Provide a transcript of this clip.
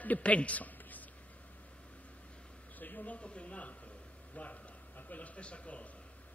Depends on this. Se io noto che un altro guarda a quella stessa cosa.